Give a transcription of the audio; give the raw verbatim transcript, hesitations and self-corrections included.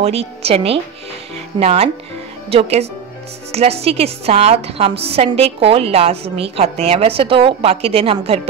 चने नान, जो कि लस्सी के साथ हम संडे को लाजमी खाते हैं। वैसे तो बाकी दिन हम घर।